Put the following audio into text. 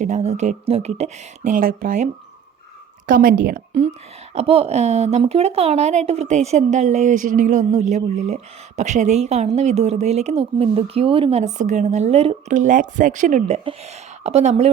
അത് കേട്ട് നോക്കിയിട്ട് നിങ്ങളുടെ അഭിപ്രായം കമൻറ്റ് ചെയ്യണം. അപ്പോൾ നമുക്കിവിടെ കാണാനായിട്ട് പ്രത്യേകിച്ച് എന്താ ഉള്ളത് ചോദിച്ചിട്ടുണ്ടെങ്കിൽ ഒന്നുമില്ല ഉള്ളിൽ. പക്ഷേ അതേ ഈ കാണുന്ന വിദൂരതയിലേക്ക് നോക്കുമ്പോൾ എന്തൊക്കെയോ ഒരു മനസ്സുഖമാണ്, നല്ലൊരു റിലാക്സേഷൻ ഉണ്ട്. അപ്പോൾ നമ്മൾ.